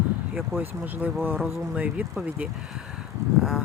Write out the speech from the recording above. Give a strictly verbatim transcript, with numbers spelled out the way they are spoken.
Якоїсь, можливо, розумної відповіді.